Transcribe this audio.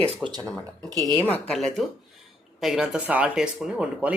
వేసుకోవచ్చు అన్నమాట. ఇంకేం అక్కర్లేదు, తగినంత సాల్ట్ వేసుకుని వండుకోవాలి.